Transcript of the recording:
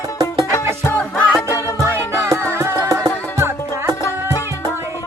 একটা সোহাগের ময়না। কথা কয়।